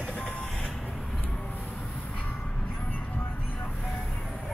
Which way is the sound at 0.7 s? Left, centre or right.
Centre.